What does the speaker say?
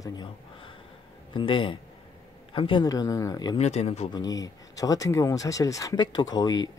근데 한편으로는 염려되는 부분이, 저 같은 경우는 사실 300도 거의